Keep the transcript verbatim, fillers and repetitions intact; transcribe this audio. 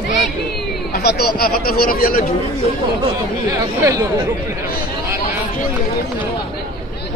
Ha fatto, ha fatto fuori via laggiù. Era quello il problema.